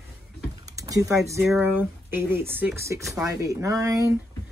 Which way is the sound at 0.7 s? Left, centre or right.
Centre.